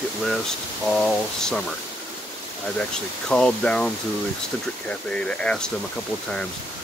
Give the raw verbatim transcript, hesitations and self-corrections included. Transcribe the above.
List all summer. I've actually called down to the Eccentric Cafe to ask them a couple of times.